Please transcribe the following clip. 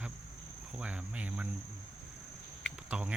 ครับ เพราะว่าแม่มัน ต่อง